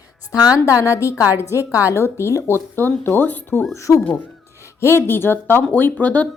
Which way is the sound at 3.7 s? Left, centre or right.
Left.